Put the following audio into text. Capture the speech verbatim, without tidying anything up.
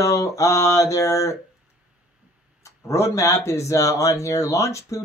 So uh, their roadmap is uh, on here. Launch Poo.